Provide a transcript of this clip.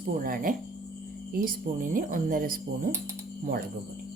സ്പൂണാണ്. ഈ സ്പൂണിന് 1.5 സ്പൂണ് മുളക് പൊടി.